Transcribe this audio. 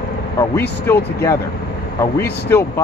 Are we still together? Are we still